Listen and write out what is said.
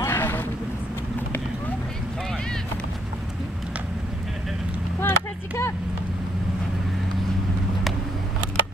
Come on, Christy Cook.